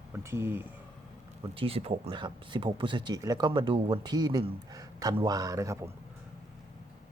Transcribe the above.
วันที่ 16 นะครับ 16 พฤศจิกแล้วก็มาดูวันที่1ธันวานะครับผม